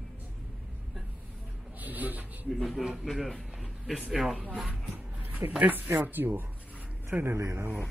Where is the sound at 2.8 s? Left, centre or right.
Centre.